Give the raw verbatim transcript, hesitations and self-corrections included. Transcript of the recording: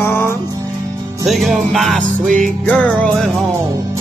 Thinking of my sweet girl at home.